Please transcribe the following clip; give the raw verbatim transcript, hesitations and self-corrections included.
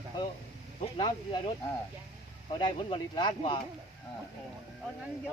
เขาทุกน้ำที่รถ เขาได้ผลผลิตล้านกว่า ตอนนั้นเยอะ